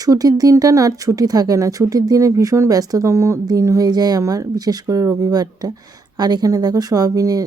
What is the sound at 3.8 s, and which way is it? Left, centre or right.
Speech, right.